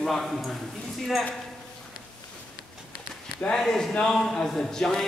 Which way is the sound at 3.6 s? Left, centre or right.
Centre.